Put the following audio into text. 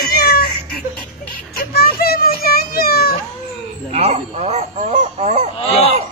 Si Papi mo.